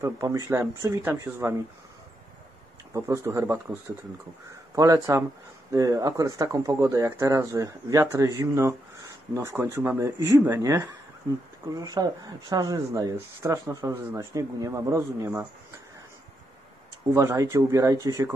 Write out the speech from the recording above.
Pomyślałem, przywitam się z wami po prostu herbatką z cytrynką. Polecam. Akurat w taką pogodę jak teraz, że wiatry, zimno, no w końcu mamy zimę, nie? Tylko że szarzyzna jest, straszna szarzyzna, śniegu nie ma, mrozu nie ma. Uważajcie, ubierajcie się.